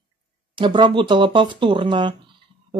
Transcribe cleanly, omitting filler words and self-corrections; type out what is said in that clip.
Обработала повторно.